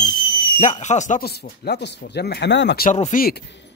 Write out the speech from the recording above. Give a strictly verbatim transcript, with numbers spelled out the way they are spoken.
لا خلاص لا تصفر، لا تصفر، جمع حمامك شروا فيك.